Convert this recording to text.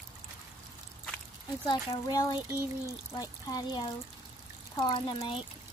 It's like a really easy like patio pond to make.